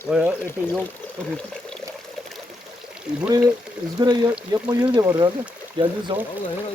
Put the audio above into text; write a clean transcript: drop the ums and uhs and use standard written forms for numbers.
Bayağı epey yol kat ettik. Buraya ızgara yapma yeri de var herhalde. Geldiğin zaman. Vallahi herhalde.